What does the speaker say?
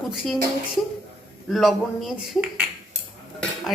কুচিয়ে নিয়েছি, লবণ নিয়েছি। আর